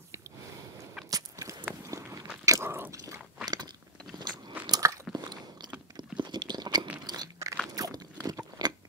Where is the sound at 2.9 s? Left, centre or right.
Right.